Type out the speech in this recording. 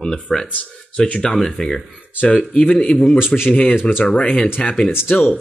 On the frets. So it's your dominant finger. So even when we're switching hands, when it's our right hand tapping, it's still